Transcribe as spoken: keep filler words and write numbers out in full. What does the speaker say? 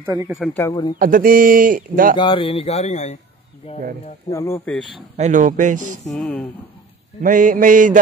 Ni ka Santiago ni. Adda ti da. Ni Gary, ni Gary nga eh. Gary. Nga Lopez. Ay, Lopez. Mm. May may.